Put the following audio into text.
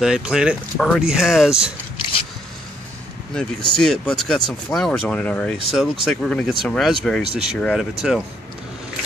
That I planted already has, I don't know if you can see it, but it's got some flowers on it already. So it looks like we're going to get some raspberries this year out of it too.